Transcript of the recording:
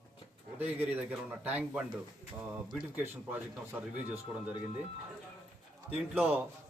ఉదయగిరి దగ్గర ఉన్న tank bund beautification ప్రాజెక్ట్ను ఒకసారి రివ్యూ చేసుకోవడం జరిగింది. దీంట్లో